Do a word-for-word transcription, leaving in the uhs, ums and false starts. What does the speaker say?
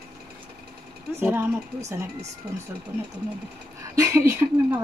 Salamat po sa nag-sponsor po na tumubo. Yan na.